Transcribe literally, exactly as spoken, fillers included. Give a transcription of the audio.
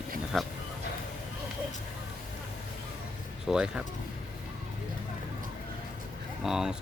นะครับ สวยครับ มอง